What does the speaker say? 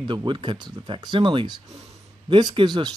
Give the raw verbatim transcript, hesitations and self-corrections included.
The woodcuts of the facsimiles. This gives us